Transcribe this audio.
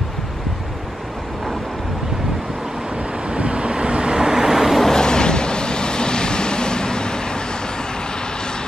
(no speech)